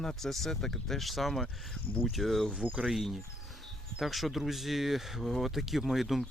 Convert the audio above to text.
Це все таке те ж саме бути в Україні. Так що, друзі, отакі мої думки.